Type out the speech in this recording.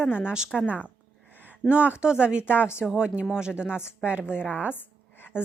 На наш канал. Ну а хто завітав сьогодні, може, до нас в перший раз,